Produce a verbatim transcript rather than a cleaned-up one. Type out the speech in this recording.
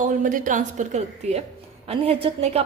बाउलमध्ये transfer करते आणि ह्याच्यात नाही का.